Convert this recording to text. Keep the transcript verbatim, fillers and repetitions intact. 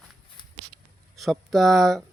সপ্তাহ।